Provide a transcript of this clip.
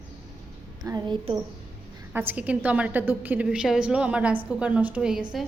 আর এই তো আজকে কিন্তু আমার একটা দুঃখের বিষয় হয়েছিল, আমার রাইস কুকার নষ্ট হয়ে গেছে।